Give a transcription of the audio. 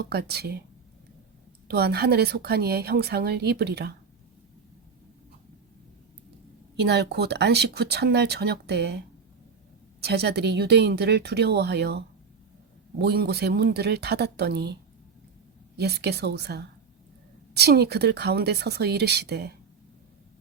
같이 또한 하늘에 속한 이의 형상을 입으리라. 이날 곧 안식 후 첫날 저녁 때에 제자들이 유대인들을 두려워하여 모인 곳의 문들을 닫았더니 예수께서 오사 친히 그들 가운데 서서 이르시되.